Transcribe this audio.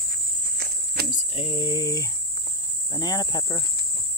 There's a banana pepper.